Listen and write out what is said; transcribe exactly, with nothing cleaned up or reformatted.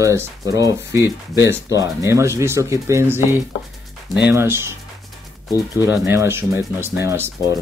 Тоест профит. Без тоа немаш високи пензии, немаш култура, немаш уметност, немаш спорт.